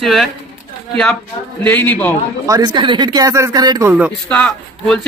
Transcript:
है कि आप ले ही नहीं पाओगे। और इसका रेट क्या है सर? इसका रेट खोल दो। इसका होलसेल।